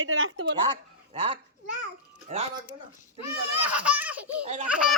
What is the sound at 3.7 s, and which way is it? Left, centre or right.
Baby laughter, centre.